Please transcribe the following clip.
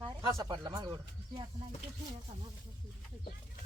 Fossa पडला मागं.